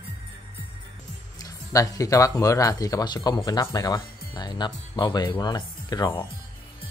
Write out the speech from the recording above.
Đây, khi các bác mở ra thì các bác sẽ có một cái nắp này các bác. Đây, nắp bảo vệ của nó này, cái rọ.